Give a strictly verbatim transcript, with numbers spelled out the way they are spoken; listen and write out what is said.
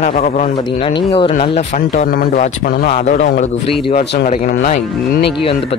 பார்க்க போகிறோம்னு பார்த்தீங்கன்னா, நீங்கள் ஒரு நல்ல fun tournament watch பண்ணணும், அதோட உங்களுக்கு ஃப்ரீ ரிவார்ட்ஸும் கிடைக்கணும்னா இன்றைக்கி வந்து.